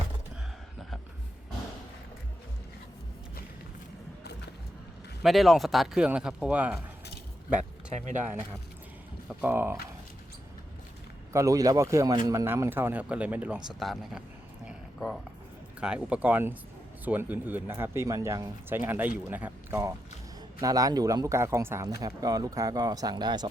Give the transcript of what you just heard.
นะครับ ไม่ได้ลองสตาร์ทเครื่องนะครับ เพราะว่า แบตใช้ไม่ได้นะครับ แล้วก็รู้อยู่แล้วว่าเครื่องมันน้ำมันเข้านะครับ ก็เลยไม่ได้ลองสตาร์ทนะครับ ก็ ขายอุปกรณ์ส่วนอื่นๆนะครับ ที่มันยังใช้งานได้อยู่นะครับ ก็ หน้าร้านอยู่ลำลูกกาคลอง3นะครับ ก็ลูกค้าก็สั่งได้สอบ